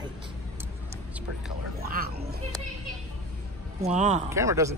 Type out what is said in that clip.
It's a pretty color. Wow. Wow. Camera doesn't